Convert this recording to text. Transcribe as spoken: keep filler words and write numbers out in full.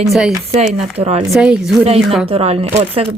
Цей. Цей натуральний. Цей з Цей горіха. Натуральний. О, це.